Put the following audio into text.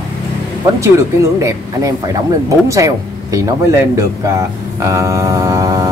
Vẫn chưa được cái ngưỡng đẹp, anh em phải đóng lên 4 cell thì nó mới lên được.